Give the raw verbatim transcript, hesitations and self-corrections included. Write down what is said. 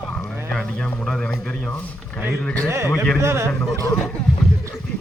அவனுக்கு அடிக்காம கூடாது, எனக்கு தெரியும். கயிறு இருக்கிற தூக்கி எறிஞ்சு அந்த பக்கம்.